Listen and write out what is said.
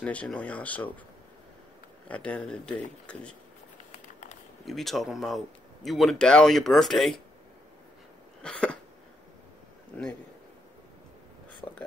Snitching on yourself at the end of the day, because you be talking about you want to die on your birthday. Nigga. Fuck.